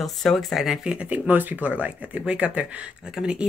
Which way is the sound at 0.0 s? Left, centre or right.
Centre.